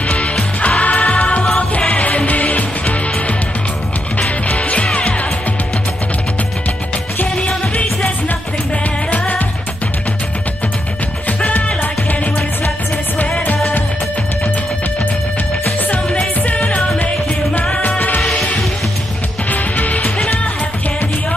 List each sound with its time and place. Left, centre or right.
0.6 s music: left
7.3 s music: left
9.1 s music: left
11.2 s music: left
16.4 s music: left
17.8 s music: left
18.2 s music: left
19.5 s music: left